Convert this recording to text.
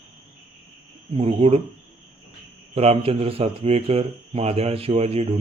Murgud Ramchandra Satwekar, Madhyal Shivaji.